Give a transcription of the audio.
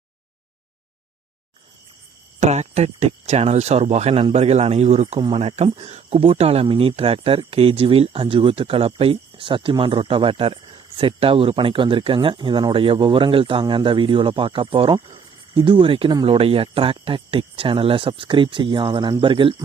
Tractor tech channel சார்பாக நண்பர்கள் அனைவருக்கும் வணக்கம். குபோட்டால மினி டிராக்டர், கேஜிவில் 5 கொத்து கலப்பை, சக்திமான் ரொட்டவேட்டர் செட்டாக விற்பனைக்கு வந்திருக்கங்க. இதனுடைய விவரங்கள் தாங்க அந்த வீடியோவில் பார்க்க போகிறோம். இதுவரைக்கும் நம்மளுடைய டிராக்டர் டெக் சேனலை சப்ஸ்கிரைப் செய்யாத நண்பர்கள்